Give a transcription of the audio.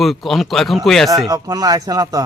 এখন কই আছে? এখন আইসে না তো।